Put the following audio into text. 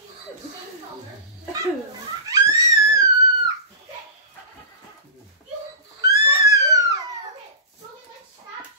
Same color. Okay. You stop shooting, Logan. Okay, Logan, let's stop.